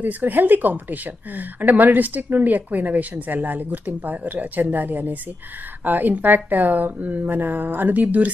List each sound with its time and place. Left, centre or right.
0.0 s speech: right